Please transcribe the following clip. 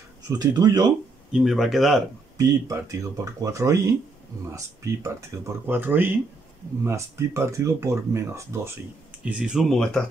Sustituyo y me va a quedar pi partido por 4i más pi partido por 4i más pi partido por menos 2i. Y si sumo estas